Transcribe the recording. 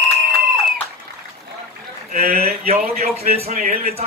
Jag och vi från El vill tacka.